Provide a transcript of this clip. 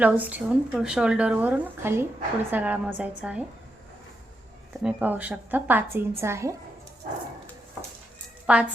Blouse ठेवून शोल्डरवरून खाली पुढचा गळा मोजायचा आहे. तुम्ही पाहू शकता 5 इंच आहे. 5.